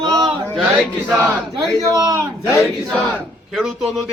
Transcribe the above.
જય કિસાન, જય જવાન, જય કિસાન. ખેડૂતોનું.